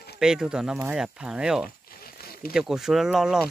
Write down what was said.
Peb tug tom no mas haj yam pham na yom. Tib co kaus suab loj loj.